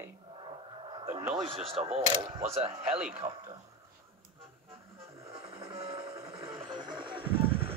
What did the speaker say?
The noisiest of all was a helicopter.